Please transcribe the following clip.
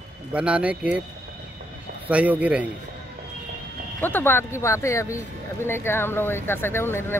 बनाने के सहयोगी रहेंगे। वो तो बात की बात है, अभी नहीं हम लोग ये कर सकते, वो निर्णय।